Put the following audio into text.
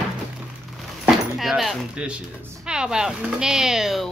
We got some dishes. How about no?